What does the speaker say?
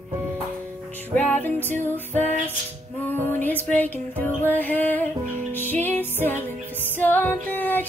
Driving too fast, moon is breaking through her hair. She's selling for something that